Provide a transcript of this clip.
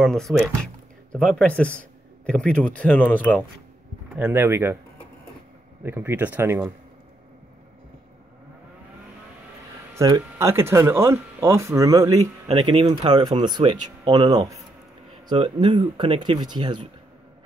On the switch. So if I press this, the computer will turn on as well. And there we go. The computer's turning on. So I could turn it on, off remotely, and I can even power it from the switch, on and off. So no connectivity has.